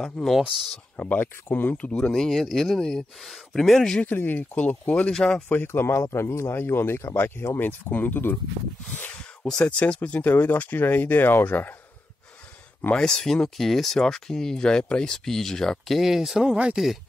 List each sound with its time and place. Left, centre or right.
0.2 s speech: centre
0.5 s speech: centre
0.9 s speech: left
1.8 s speech: left
2.1 s speech: centre
4.0 s speech: left
5.1 s speech: centre
5.7 s speech: left
6.5 s speech: left
9.4 s speech: centre
9.8 s speech: left
10.2 s speech: left
12.9 s speech: centre
16.0 s speech: centre